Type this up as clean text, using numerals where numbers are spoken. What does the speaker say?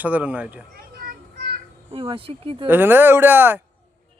সাধারণ না এটা। এই অশিক্ষিত। এসে নে উড়ে আয়।